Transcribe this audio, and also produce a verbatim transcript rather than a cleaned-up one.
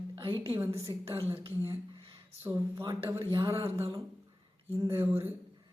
ID வந்து செக்டாரில் இருக்கீங்க. So what ever யாராக இருந்தாலும் இந்த ஒரு.